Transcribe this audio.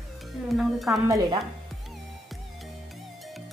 നമുക്ക് കമ്മലിടാം.